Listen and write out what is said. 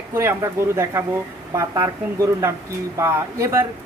করে আমরা গরু দেখাবো বা তার কোন গরুর নাম কি, বা এবার।